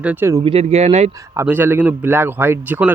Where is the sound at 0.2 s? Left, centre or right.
Right.